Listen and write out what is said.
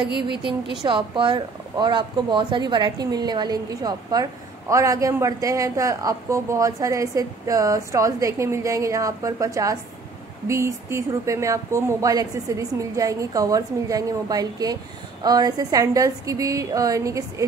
लगी हुई थी इनकी शॉप पर और आपको बहुत सारी वैरायटी मिलने वाली है इनकी शॉप पर। और आगे हम बढ़ते हैं तो आपको बहुत सारे ऐसे स्टॉल्स देखने मिल जाएंगे जहाँ पर 50, 20, 30 रुपए में आपको मोबाइल एक्सेसरीज मिल जाएंगी, कवर्स मिल जाएंगे मोबाइल के। और ऐसे सैंडल्स की भी यानी कि।